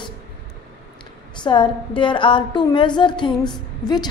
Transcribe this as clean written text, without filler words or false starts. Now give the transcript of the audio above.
Sir, there are two major things which